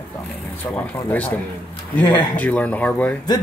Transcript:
Wisdom. Yeah. Did you learn the hard way? Did.